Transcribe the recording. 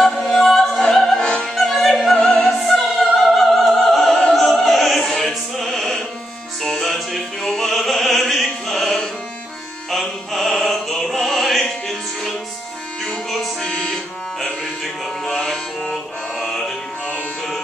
And the playwright said, so that if you were very clever and had the right instruments, you could see everything the black hole had encountered.